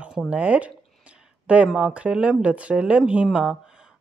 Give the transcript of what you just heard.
Ուներ, դե մաքրել եմ, լցրել եմ, հիմա։